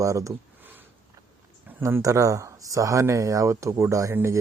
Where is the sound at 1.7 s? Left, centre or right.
Right.